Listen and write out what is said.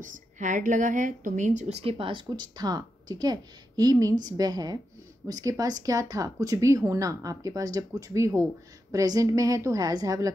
Had लगा है तो मीन्स उसके पास कुछ था, ठीक है। ही मीन्स वह, उसके पास क्या था, कुछ भी होना। आपके पास जब कुछ भी हो, प्रेजेंट में है तो हैज़ have.